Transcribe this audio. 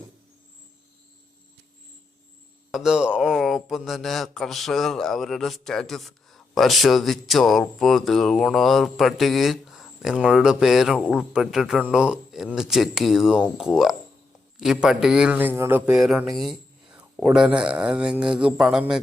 അത് ഒപ്പം തന്നെ കർഷകർ അവരുടെ സ്റ്റാറ്റസ് പരിശോധിച്ച് ഉറപ്പുവരുത്തുക. ഗുണഭോക്തൃ പട്ടികയിൽ നിങ്ങളുടെ പേര് ഉൾപ്പെട്ടിട്ടുണ്ടോ എന്ന് ചെക്ക് ചെയ്ത് നോക്കുക. ഈ പട്ടികയിൽ നിങ്ങളുടെ പേരുണ്ടെങ്കിൽ ഉടനെ നിങ്ങൾക്ക് പണം.